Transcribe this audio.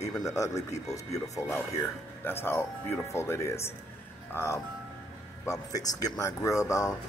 Even the ugly people's beautiful out here. That's how beautiful it is. But I'm fixing to get my grub on.